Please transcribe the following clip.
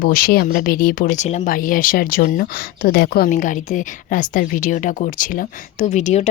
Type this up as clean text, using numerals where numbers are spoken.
বসে আমরা বেরিয়ে পড়েছিলাম বাড়ি আসার জন্য। তো দেখো আমি গাড়িতে রাস্তার ভিডিওটা করছিলাম। তো ভিডিওটা।